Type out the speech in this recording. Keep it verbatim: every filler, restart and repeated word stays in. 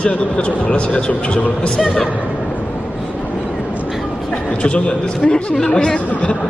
의자 높이가 좀 달라 제가 좀 조정을 하겠습니다. 네, 조정이 안 돼서 그대로 진행을 하겠습니다.